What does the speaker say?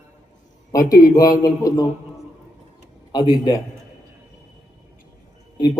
മറ്റു വിഭാഗങ്ങൾക്കൊന്നും അതില്ല. ഇനി.